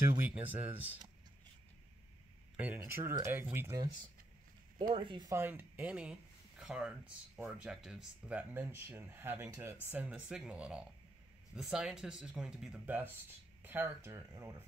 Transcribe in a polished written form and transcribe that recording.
Two weaknesses, an intruder egg weakness, or if you find any cards or objectives that mention having to send the signal at all. The scientist is going to be the best character in order for